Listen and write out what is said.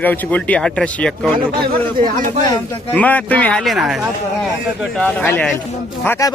गावची गोल्टी 1851 रुपये. मग तुम्ही आले ना, आले आले. हा काय?